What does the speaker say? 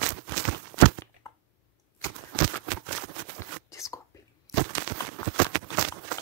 Desculpe.